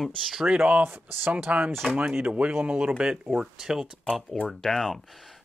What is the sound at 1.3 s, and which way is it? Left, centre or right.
Speech, right.